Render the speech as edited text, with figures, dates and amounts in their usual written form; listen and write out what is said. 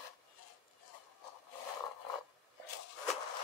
(no speech)